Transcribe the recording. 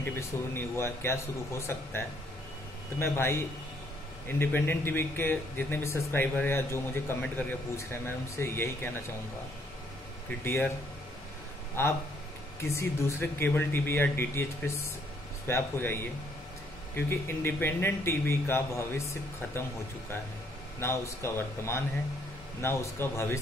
TV शुरू नहीं हुआ, क्या शुरू हो सकता है। तो मैं भाई इंडिपेंडेंट टीवी के जितने भी सब्सक्राइबर या जो मुझे कमेंट करके पूछ रहे हैं, मैं उनसे यही कहना चाहूँगा कि डियर, आप किसी दूसरे केबल टीवी या डीटीएच पे स्वैप हो जाइए, क्योंकि इंडिपेंडेंट टीवी का भविष्य ख़त्म हो चुका है। ना उसका वर्तमान है ना उसका भविष्य।